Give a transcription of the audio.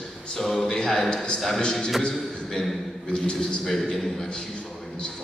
So they had established YouTubers who've been with YouTube since the very beginning, who have huge followings.